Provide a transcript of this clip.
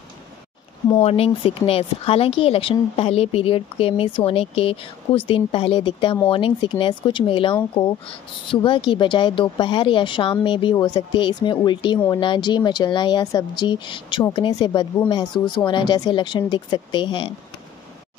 Morning sickness, हालांकि ये लक्षण पहले पीरियड के मिस होने के कुछ दिन पहले दिखता है। मॉर्निंग सिकनेस कुछ महिलाओं को सुबह की बजाय दोपहर या शाम में भी हो सकती है। इसमें उल्टी होना, जी मचलना या सब्जी छोंकने से बदबू महसूस होना जैसे लक्षण दिख सकते हैं।